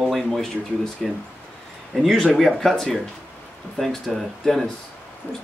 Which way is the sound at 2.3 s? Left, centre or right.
Centre.